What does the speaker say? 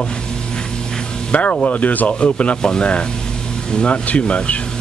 Barrel, what I'll do is I'll open up on that. Not too much.